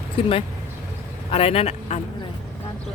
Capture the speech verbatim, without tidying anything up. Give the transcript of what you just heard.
ขึ้นไหม อะไรนั่นอ่ะอ่านว่าอะไร การเปิด